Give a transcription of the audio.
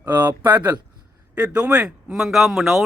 پیدل۔ ایہہ دوویں منگاں مناؤن۔